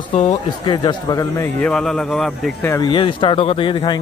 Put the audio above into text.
दोस्तों इसके जस्ट बगल में ये वाला लगा हुआ, आप देखते हैं अभी ये स्टार्ट होगा तो ये दिखाएंगे।